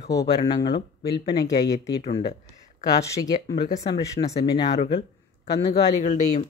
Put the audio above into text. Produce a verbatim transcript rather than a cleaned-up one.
ഗൃഹോപകരണങ്ങളും വിൽപ്പനയ്ക്കായി എത്തിയിട്ടുണ്ട്. കാർഷിക മൃഗസംരക്ഷണ സെമിനാറുകൾ, കന്നുകാലികളുടെയും.